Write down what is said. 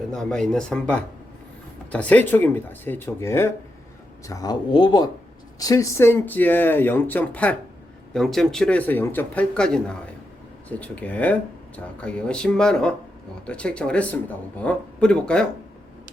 남아있는 선반. 자, 세 촉입니다. 세 촉에. 자, 5번 7cm에 0.8, 0.7에서 0.8까지 나와요. 세 촉에. 자, 가격은 10만원. 이것도 책정을 했습니다. 5번. 뿌려볼까요?